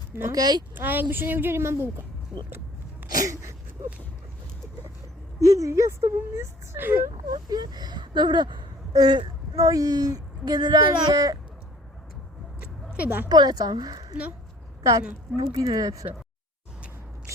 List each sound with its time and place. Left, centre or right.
0.1 s speech: right
0.3 s speech: right
0.8 s a woman's voice: right
5.4 s speech: right
6.7 s speech: right
7.3 s speech: right
9.6 s speech: right
12.9 s speech: right
13.2 s speech: right
15.5 s speech: right